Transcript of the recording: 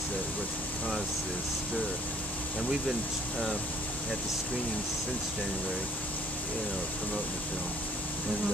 What caused this stir. And we've been at the screenings since January, promoting the film. And